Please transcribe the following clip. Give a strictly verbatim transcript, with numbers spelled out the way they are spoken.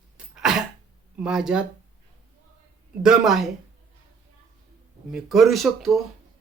माझ्यात दम आहे, मी करू शकतो.